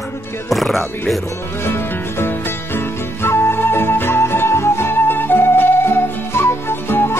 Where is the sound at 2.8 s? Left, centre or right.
Left.